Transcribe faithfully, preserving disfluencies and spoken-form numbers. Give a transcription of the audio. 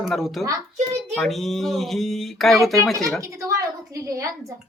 लागणार होतं. आणि ही काय होतंय माहितीये का? तिथं वाळू घातलेली आहे, आण जा.